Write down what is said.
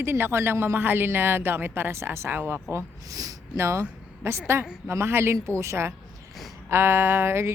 Din ako ng mamahalin na gamit para sa asawa ko, no? Basta, mamahalin po siya.